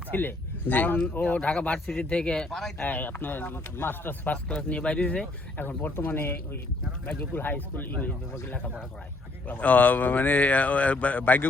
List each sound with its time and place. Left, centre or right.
0.1 s a man's voice: left; by 2.8 s centre
2.8 s speech: left
4.4 s speech: left
5.5 s a man's voice: left
7.0 s speech: left
9.5 s speech: left